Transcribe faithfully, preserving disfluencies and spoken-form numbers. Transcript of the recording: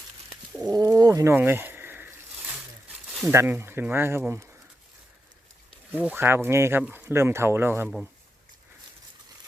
โอ้พี่น้องเลย ดันขึ้นมาครับผม โอ้ขาบักไงครับ เริ่มเถ่าแล้วครับผม